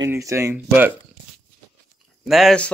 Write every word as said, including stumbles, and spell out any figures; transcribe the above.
Anything, but that is.